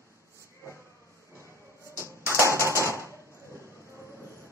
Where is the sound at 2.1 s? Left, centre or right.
Right.